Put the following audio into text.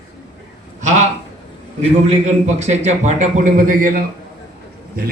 हा रिपब्लिकन पक्षाच्या फाटाफुटीमध्ये गेला.